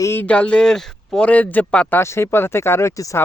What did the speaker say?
এই ডালের পরের যে পাতা, সেই পাতা থেকে আরও একটি সাপ।